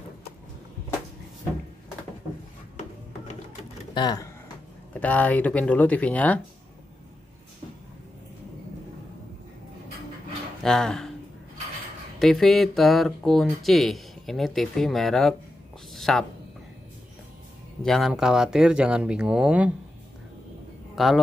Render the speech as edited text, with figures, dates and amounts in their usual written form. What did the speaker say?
Nah, kita hidupin dulu TV-nya. Nah, TV terkunci. Ini TV merek Sharp. Jangan khawatir, jangan bingung. Kalau